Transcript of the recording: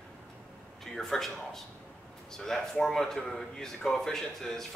to your friction loss. So that formula to use the coefficients is